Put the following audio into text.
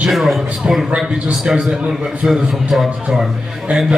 General, the sport of rugby just goes that little bit further from time to time. And